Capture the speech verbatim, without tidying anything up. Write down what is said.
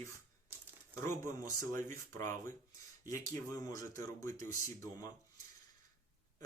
Робимо силові вправи, які ви можете робити усі дома.